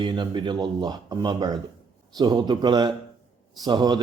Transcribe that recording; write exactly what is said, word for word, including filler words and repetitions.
برضا الله. أما بعد. സുഹൃത്തുക്കളെ, സഹോദര.